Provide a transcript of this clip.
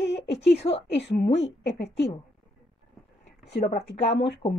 Hechizo es muy efectivo si lo practicamos con